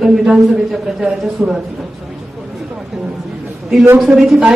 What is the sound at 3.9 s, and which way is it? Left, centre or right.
Speech, centre.